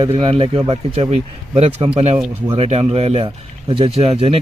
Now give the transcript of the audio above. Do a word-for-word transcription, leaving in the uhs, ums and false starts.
सह्याद्रीने आणल्या किंवा बाकीच्या बी बऱ्याच कंपन्या व्हरायटी आणून राहिल्या, ज्याच्या जेणे.